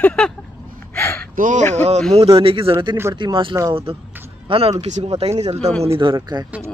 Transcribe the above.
तो मुंह धोने की जरूरत ही नहीं पड़ती मास्क लगाओ तो, है ना, और किसी को पता ही नहीं चलता मुंह नहीं धो रखा है।